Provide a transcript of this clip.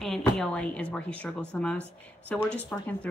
And ELA is where he struggles the most. So we're just working through.